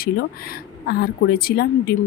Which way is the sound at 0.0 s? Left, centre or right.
Left.